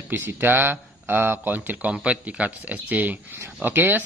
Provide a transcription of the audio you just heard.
Herbisida Council Komplit 300 SC. Oke,